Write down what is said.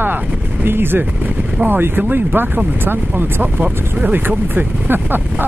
Easy. Oh, you can lean back on the tank, on the top box. It's really comfy.